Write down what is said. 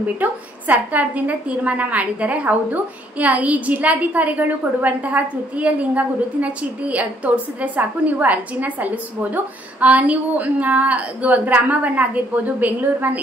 ಬಿಟ್ಟು ಸರ್ಕಾರದಿಂದ ತೀರ್ಮಾನ ಮಾಡಿದ್ದಾರೆ. ಹೌದು, ಈ ಜಿಲ್ಲಾಧಿಕಾರಿಗಳು ಕೊಡುವಂತಹ ತೃತೀಯ ಲಿಂಗ ಗುರುತಿನ ಚೀಟಿ ತೋರಿಸಿದ್ರೆ ಸಾಕು, ನೀವು ಅರ್ಜಿನ ಸಲ್ಲಿಸಬಹುದು. ನೀವು ಗ್ರಾಮವನ್ನಾಗಿರ್ಬೋದು, ಬೆಂಗಳೂರು.